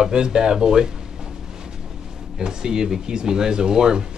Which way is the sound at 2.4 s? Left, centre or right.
Centre.